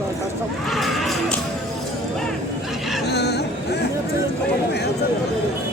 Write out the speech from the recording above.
కష్టం.